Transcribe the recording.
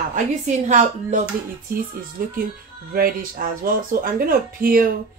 Are you seeing how lovely it is? It's looking reddish as well. So I'm gonna peel.